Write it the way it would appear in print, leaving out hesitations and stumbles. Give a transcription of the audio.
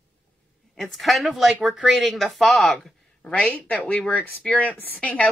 It's kind of like we're creating the fog, right, that we were experiencing.